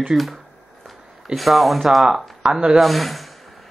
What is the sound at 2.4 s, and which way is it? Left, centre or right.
Speech, centre.